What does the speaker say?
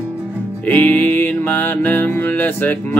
Én már nem leszek.